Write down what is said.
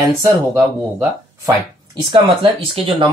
Answer होगा वो होगा 5। इसका मतलब इसके जो